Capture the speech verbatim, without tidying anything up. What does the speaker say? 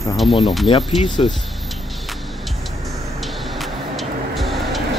Da haben wir noch mehr Pieces.